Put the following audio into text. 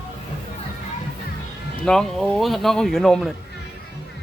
น้องโอ้น้องเขาหิวนมเลย